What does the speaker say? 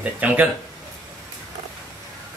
Chongken.